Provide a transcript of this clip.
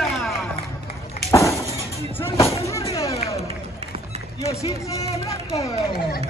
Insólito Junior. Y Osito Blanco.